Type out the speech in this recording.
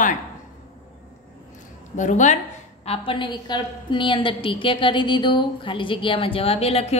બરોબર? આપણને વિકલ્પની અંદર ટીકે કરી દીધું, ખાલી જગ્યામાં જવાબે લખ્યો.